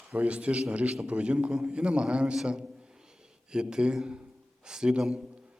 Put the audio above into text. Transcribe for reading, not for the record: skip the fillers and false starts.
Егоїстичну грішну поведінку і намагаємося йти слідом.